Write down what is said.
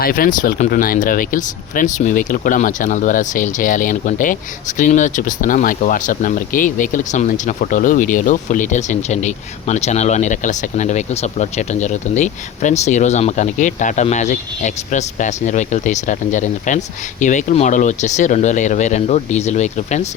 Hi friends, welcome to Nagendra Vehicles. Friends, me vehicle కూడా మా channel ద్వారా sale చేయాలి అనుకుంటే స్క్రీన్ మీద చూపిస్తున్న మా యొక్క వాట్సాప్ నెంబర్కి వెహికల్కి సంబంధించిన ఫోటోలు, వీడియోలు, ఫుల్ డీటెయిల్స్ ఇచ్చండి. మన ఛానల్లో అన్ని రకాల second hand vehicles upload చేయడం జరుగుతుంది. ఫ్రెండ్స్, ఈరోజు అమ్మకానికి Tata magic express passenger vehicle తీసుకురావడం జరిగింది. ఫ్రెండ్స్, ఈ వెహికల్ మోడల్ వచ్చేసి 2022 diesel vehicle. Friends.